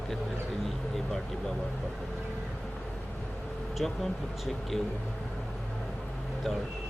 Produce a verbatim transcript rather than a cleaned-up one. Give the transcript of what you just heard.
ক্ষেত্রে তিনি এই বারটি ব্যবহার করবেন। যখন হচ্ছে কেউ তার।